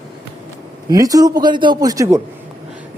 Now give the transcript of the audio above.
লিচুর উপকারিতা ও পুষ্টিগুণ।